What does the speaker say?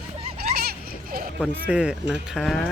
สปอนเซอร์นะคะ